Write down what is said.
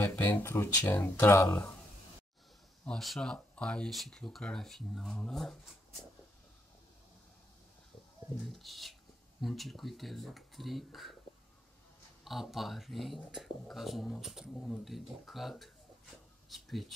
Pentru centrală. Așa a ieșit lucrarea finală. Deci, un circuit electric aparent, în cazul nostru unul dedicat special.